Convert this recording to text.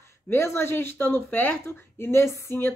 Mesmo a gente estando perto, Inesinha.